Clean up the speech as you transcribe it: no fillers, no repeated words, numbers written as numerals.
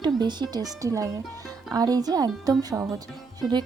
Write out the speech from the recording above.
একটু বেশি টেস্টি লাগে। আর এই যে একদম সহজ, শুধু।